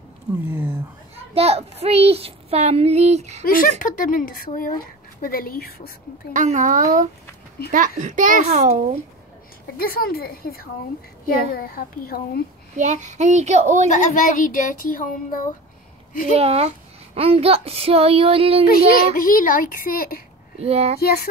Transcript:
Yeah. The three families. We should put them in the soil with a leaf or something. I know. That's their home. But this one's his home. He has a happy home. Yeah, and he got all But a very dirty home though. Yeah, and got soil in there. But he likes it. Yeah. He has.